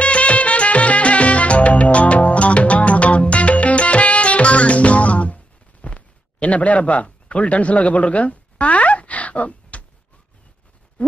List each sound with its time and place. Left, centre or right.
0.0 s music: left